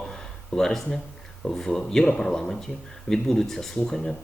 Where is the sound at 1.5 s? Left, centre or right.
Centre.